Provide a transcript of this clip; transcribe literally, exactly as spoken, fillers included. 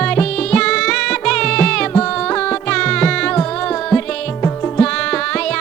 করিয়া দে মোকাওরে। নয়া।